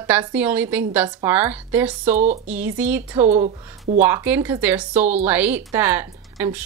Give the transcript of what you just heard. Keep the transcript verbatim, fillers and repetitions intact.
That's the only thing thus far. They're so easy to walk in because they're so light that I'm